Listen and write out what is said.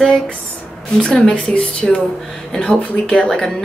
6. I'm just gonna mix these two and hopefully get like a